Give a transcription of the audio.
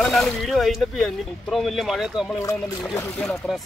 Video wind up ചെയ്യാം. ഇത്രയും വലിയ മഴയത്ത് നമ്മൾ ഇവിടെ വന്നിട്ട് വീഡിയോ ഷൂട്ട് ചെയ്യാൻ അത്ര.